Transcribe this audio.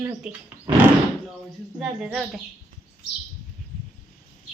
नव्हती. जाऊ दे, जाऊ दे.